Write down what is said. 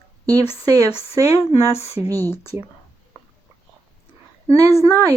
І все-все на світі. Не знаю.